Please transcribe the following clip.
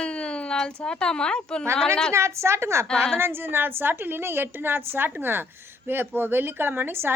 நாள் சாட்டாமா இப்போ? 15 நாள் சாட்டுங்க. 15 நாள் சாட்டு இல்லைன்னா 8 நாள் சாட்டுங்க. இப்போ வெள்ளிக்கிழமை அன்னைக்கு.